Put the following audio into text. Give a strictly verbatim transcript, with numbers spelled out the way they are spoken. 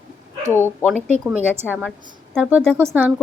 তো অনেকটাই কমে গেছে আমার। তারপর দেখো স্নান।